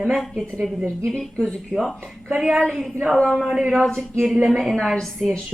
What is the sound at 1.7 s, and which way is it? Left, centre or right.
Speech, right.